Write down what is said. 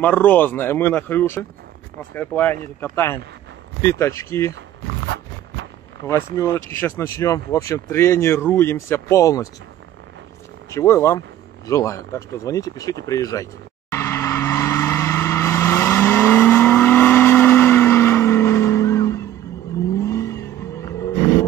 Морозная. Мы на Хрюше, на скайплайнере катаем пятачки, восьмерочки сейчас начнем. В общем, тренируемся полностью. Чего я вам желаю. Так что звоните, пишите, приезжайте.